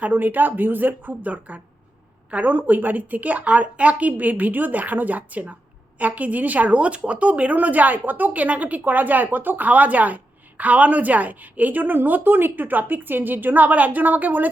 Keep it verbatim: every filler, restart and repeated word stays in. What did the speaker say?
কারণ এটা ভিউজের খুব দরকার। কারণ ওই বাড়ির থেকে আর একই ভিডিও দেখানো যাচ্ছে না, একই জিনিস আর রোজ কত বেরোনো যায়, কত কেনাকাটি করা যায়, কত খাওয়া যায়, খাওয়ানো যায়। এই জন্য নতুন একটু টপিক চেঞ্জের জন্য আবার একজন আমাকে বলে।